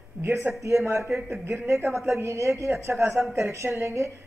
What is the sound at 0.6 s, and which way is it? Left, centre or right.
Speech, right.